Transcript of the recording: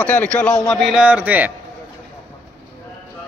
Təhlükəli alına bilərdi.